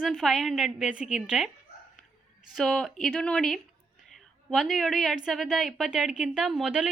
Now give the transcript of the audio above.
500 basic ಇದ್ದರೆ. So ಇದು ನೋಡಿ, 1/7/2022ಕ್ಕಿಂತ ಮೊದಲು.